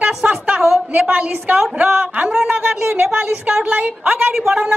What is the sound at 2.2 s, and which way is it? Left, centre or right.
Speech, centre.